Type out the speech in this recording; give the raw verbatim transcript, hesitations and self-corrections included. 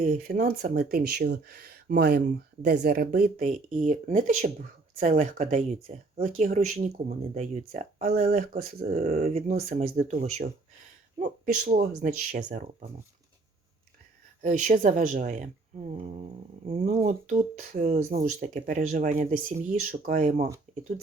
Фінансами, тим, що маємо де заробити, і не те, щоб це легко даються, легкі гроші нікому не даються, але легко с- е, відносимось до того, що, ну, пішло, значить, ще заробимо. Е, Що заважає? М, Ну, тут, е, знову ж таки, переживання до сім'ї, шукаємо і тут.